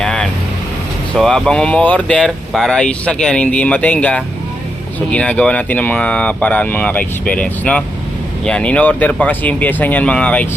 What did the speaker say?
Yan. So habang umu-order, para yung sasakyan hindi matenga, so ginagawa natin ng mga paraan, mga ka-experience, no? Yan, in-order pa kasi yung pyesa niyan, mga ka.